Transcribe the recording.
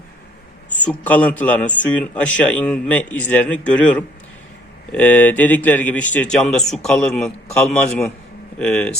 Su kalıntılarını, suyun aşağı inme izlerini görüyorum. Dedikleri gibi işte camda su kalır mı, kalmaz mı?